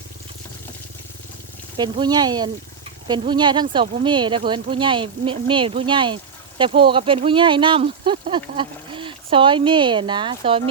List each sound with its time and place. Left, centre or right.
1.7 s speech: centre